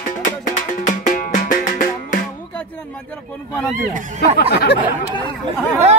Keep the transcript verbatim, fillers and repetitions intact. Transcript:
మధ్యలో కొనుక్కోనద్దు.